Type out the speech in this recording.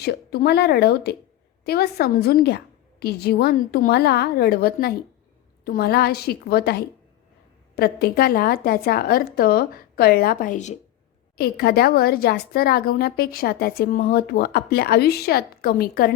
तुम्हाला रडवते तेव्हा समजून घ्या की जीवन तुम्हाला रडवत नाही, तुम्हाला शिकवत आहे. प्रत्येकाला त्याचा अर्थ कळला पाहिजे. एखाद्यावर जास्त रागवण्यापेक्षा त्याचे महत्त्व आपल्या आयुष्यात कमी करणे.